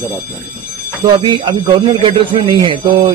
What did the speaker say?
आता है। तो अभी गवर्नर के एड्रेस में नहीं है, तो।